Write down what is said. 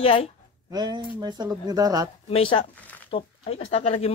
Ay. Ay, may salod nga darat. May sa top. Ay, kasta ka lagi.